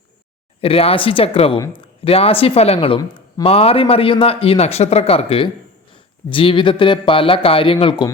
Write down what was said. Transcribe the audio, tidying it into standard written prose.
രാശിചക്രവും രാശിഫലങ്ങളും മാറിമറിയുന്ന ഈ നക്ഷത്രക്കാർക്ക് ജീവിതത്തിലെ പല കാര്യങ്ങൾക്കും